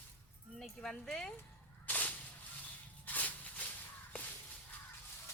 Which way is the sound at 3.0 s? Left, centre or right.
Left.